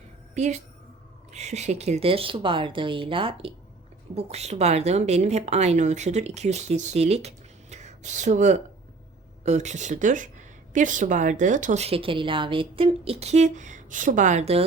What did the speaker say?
Bir şu şekilde su bardağıyla, bu su bardağım benim hep aynı ölçüdür. 200 cc'lik sıvı ölçüsüdür. Bir su bardağı toz şeker ilave ettim. 2 su bardağı.